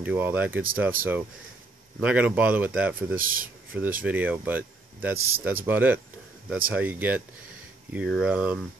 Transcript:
Do all that good stuff. So I'm not going to bother with that for this video, but that's about it. That's how you get your